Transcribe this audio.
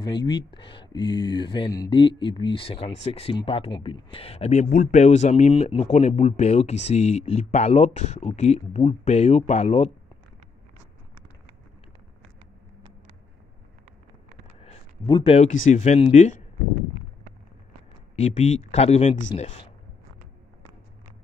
28, 22 epi 55 si m pa twonpe m. Ebyen boul pè yo zanmi m, nou konnen boul pè yo ki se li pa lòt, ok, boul pè yo pa lòt. Boul pè yo ki se 22 epi 99.